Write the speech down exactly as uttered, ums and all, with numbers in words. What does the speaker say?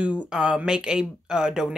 Uh, make a uh, donation.